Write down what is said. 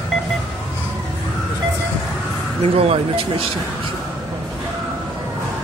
Yng ngolau yn y tmeistr.